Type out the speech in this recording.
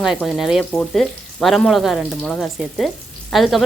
கொஞ்சம் நிறைய போட்டு வரமிளகா 2 மிளகா சேர்த்து அதுக்கப்புறம்.